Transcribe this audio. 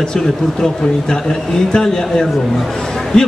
Purtroppo in Italia e a Roma. Io